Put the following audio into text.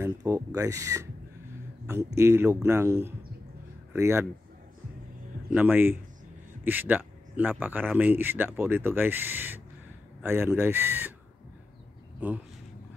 Yan po guys, ang ilog ng Riyadh na may isda. Napakaraming isda po dito guys. Ayan guys. Oh.